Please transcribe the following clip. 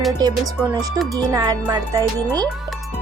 Table ಸ್ಪೂನಷ್ಟು ಗೀನ add ಮಾಡ್ತಾ ಇದ್ದೀನಿ.